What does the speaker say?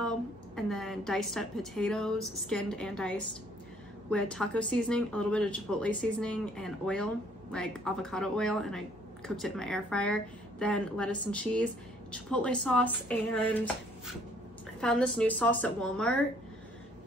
And then diced up potatoes, skinned and diced, with taco seasoning, a little bit of chipotle seasoning and oil, like avocado oil, and I cooked it in my air fryer. Then lettuce and cheese, chipotle sauce, and I found this new sauce at Walmart.